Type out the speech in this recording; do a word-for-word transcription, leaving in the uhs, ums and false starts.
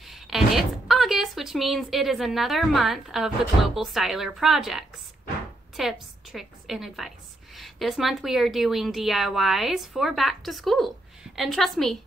And it's August, which means it is another month of the Global Styler projects. Tips, tricks, and advice. This month we are doing D I Ys for back to school. And trust me,